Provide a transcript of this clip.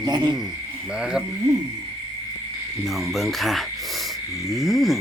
มาครับ พี่น้องเบิ่งค่ะ